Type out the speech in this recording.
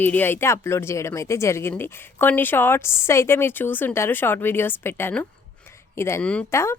Video అయితే upload చేయడం అయితే జరిగింది. కొన్ని షార్ట్స్ అయితే మీరు చూసుంటారు, షార్ట్ వీడియోస్ పెట్టాను. ఇదంతా.